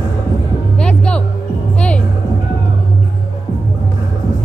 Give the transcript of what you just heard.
Let's go. Hey.